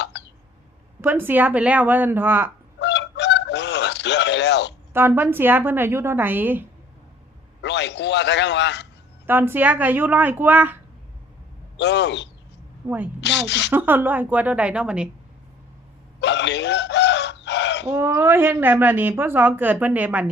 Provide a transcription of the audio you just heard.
เพิ่นเสียไปแล้วว่าซั่นเถาะ เออ เสียไปแล้ว ตอนเพิ่นเสียเพิ่นอายุเท่าใด 100 กว่าก็ยังว่า ตอนเสียก็อายุ 100 กว่า เออ โอ้ย 100 กว่า 100 กว่าเท่าใดเนาะบัดนี้ ครับเด้อ โอ้ย เฮ็ดจั่งใดบัดนี้ พ.ศ. เกิดเพิ่นเด้บัดนี้